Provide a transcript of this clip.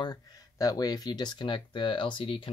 That way if you disconnect the LCD